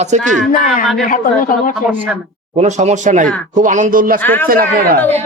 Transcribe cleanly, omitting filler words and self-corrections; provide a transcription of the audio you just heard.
আছে কি? না, কোনো সমস্যা নাই। কোনো সমস্যা নাই। খুব আনন্দ উল্লাস করছেন আপনারা?